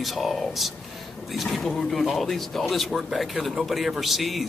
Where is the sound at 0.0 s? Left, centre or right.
Centre.